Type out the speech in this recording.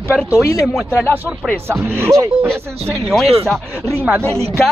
Experto y le muestra la sorpresa. Ey, les enseño esa rima delicada.